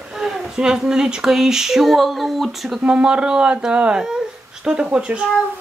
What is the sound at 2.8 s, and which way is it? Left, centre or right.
Speech, right.